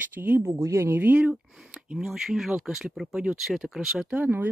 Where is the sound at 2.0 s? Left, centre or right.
Centre.